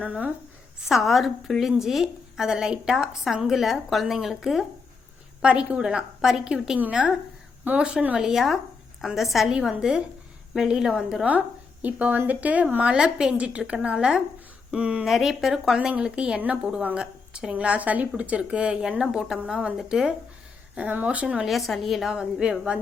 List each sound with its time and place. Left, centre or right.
0.0 s a woman's voice: right
0.9 s a woman's voice: centre
5.4 s a woman's voice: centre
6.7 s a woman's voice: right
8.1 s a woman's voice: centre
11.3 s a woman's voice: right
15.0 s a woman's voice: centre
20.7 s a woman's voice: right
21.4 s speech: centre
22.1 s a woman's voice: centre